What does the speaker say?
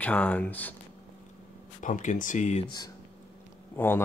Pecans, pumpkin seeds, walnuts.